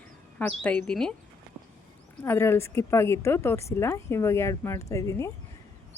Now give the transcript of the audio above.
ಹಾಕ್ತಾಯಿದ್ದೀನಿ. ಅದರಲ್ಲಿ ಸ್ಕಿಪ್ ಆಗಿತ್ತು, ತೋರಿಸಿಲ್ಲ, ಇವಾಗ ಆ್ಯಡ್ ಮಾಡ್ತಾಯಿದ್ದೀನಿ.